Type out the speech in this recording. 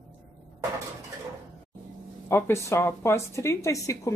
Ó, pessoal, após 35